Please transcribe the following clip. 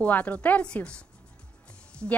4 tercios.